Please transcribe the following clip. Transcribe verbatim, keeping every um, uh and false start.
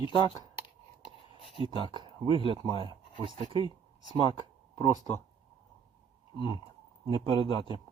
І так, і так, вигляд має ось такий смак, просто м, не передати.